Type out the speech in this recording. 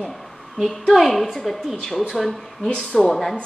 你对于这个地球村，你所能。